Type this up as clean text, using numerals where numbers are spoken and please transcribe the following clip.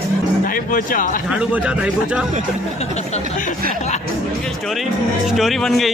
ढाई पोचा, झाड़ू पोछा, ढाई पोछा। स्टोरी बन गई।